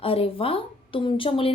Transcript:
अरे वा, तुमच्या मुलीने.